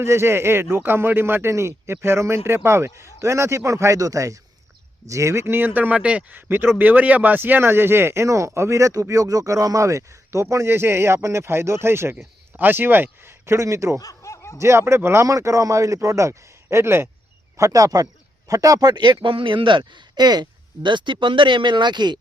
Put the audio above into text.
જે છે એ ડોકામરડી માટેની એ ફેરોમેન ટ્રેપ આવે તો એનાથી પણ ફાયદો થાય છે. જૈવિક નિયંત્રણ માટે મિત્રો, બેવરિયા બાસિયાના જે છે એનો અવિરત ઉપયોગ જો કરવામાં આવે તો પણ જે છે એ આપણને ફાયદો થઈ શકે. આ સિવાય ખેડૂત મિત્રો, જે આપણે ભલામણ કરવામાં આવેલી પ્રોડક્ટ એટલે ફટાફટ ફટાફટ એક પંપની અંદર એ 10થી 15 ml નાખી.